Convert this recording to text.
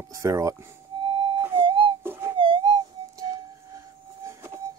The ferrite.